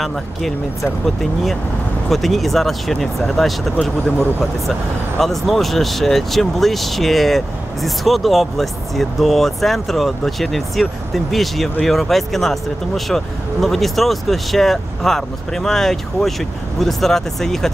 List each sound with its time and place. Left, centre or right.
0.0 s speech: centre
5.2 s speech: centre